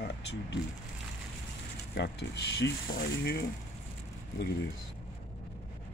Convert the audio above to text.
To do. Got this sheep right here. Look at this.